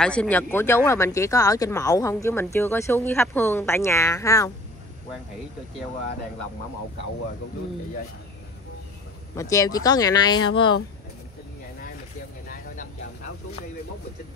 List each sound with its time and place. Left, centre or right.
0.0 s speech: centre
9.3 s speech: centre